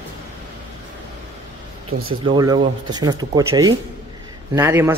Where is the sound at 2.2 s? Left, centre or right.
Centre.